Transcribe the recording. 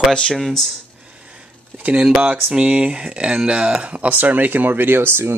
Questions, you can inbox me, and I'll start making more videos soon.